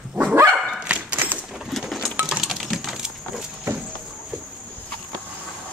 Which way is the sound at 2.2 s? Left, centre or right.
Centre.